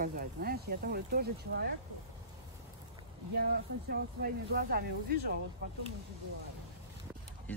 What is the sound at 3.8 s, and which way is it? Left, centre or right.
Speech, right.